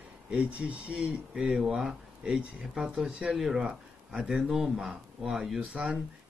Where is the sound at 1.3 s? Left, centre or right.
Centre.